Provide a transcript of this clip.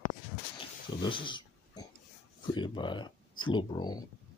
So this is created by Flobroom.